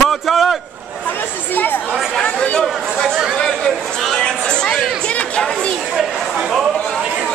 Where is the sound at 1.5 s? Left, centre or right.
Left.